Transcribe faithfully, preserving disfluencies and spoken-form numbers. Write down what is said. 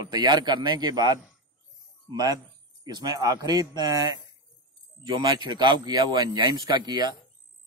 तैयार करने के बाद मैं इसमें आखिरी जो मैं छिड़काव किया वो एंजाइम्स का किया।